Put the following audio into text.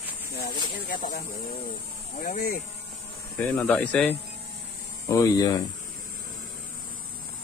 Ya, kita ketok kan. Ayo, Oke, nonton isi. Oh iya.